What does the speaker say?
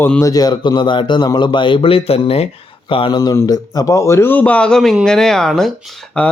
കൊന്നു ചേർക്കുന്നതായിട്ട് നമ്മൾ ബൈബിളിൽ തന്നെ കാണുന്നുണ്ട്. അപ്പോൾ ഒരു ഭാഗം ഇങ്ങനെയാണ്.